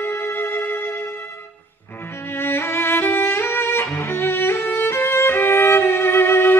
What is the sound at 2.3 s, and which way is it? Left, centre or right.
Music, left.